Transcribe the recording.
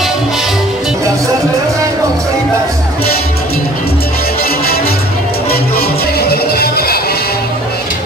Hacerle una comprita.